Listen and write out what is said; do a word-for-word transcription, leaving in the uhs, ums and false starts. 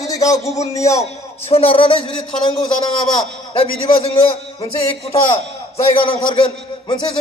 जुदि गाव गुबुननियाव सोनारनानै जुदि थानांगौ जानाङाबा, दा बिदिबा जोङो मोनसे एखुथा जायगा नांथारगोन मोनसे।